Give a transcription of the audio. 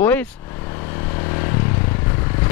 Boys.